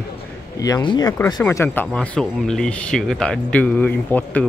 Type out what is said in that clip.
Yang ni aku rasa macam tak masuk Malaysia, tak ada importer.